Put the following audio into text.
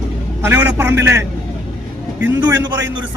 തലയോലപ്പറമ്പിലെ ബിന്ദു എന്ന് പറയുന്ന ഒരു